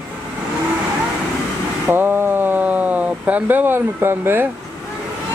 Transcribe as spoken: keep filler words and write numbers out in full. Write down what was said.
Aa, pembe var mı pembe?